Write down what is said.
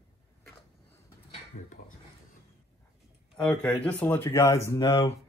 Okay, just to let you guys know,